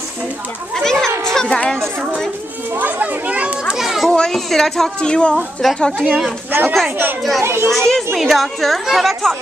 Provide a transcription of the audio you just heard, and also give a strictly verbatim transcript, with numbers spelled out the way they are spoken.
I've been having trouble. Did I ask her? Boys, did I talk to you all? Did I talk to him? Okay. Excuse me, doctor. Have I talked?